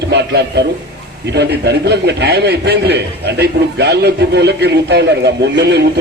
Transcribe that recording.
మాట్లాడతారు. ఇటువంటి దళితులకు ఇంకా టైం అయిపోయిందిలే. అంటే ఇప్పుడు గాలిలో దీపంలోకి వెలుగుతా ఉన్నారు. 3 నెలలు.